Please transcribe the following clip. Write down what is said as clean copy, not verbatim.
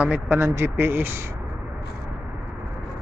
Gamit pa ng GPS.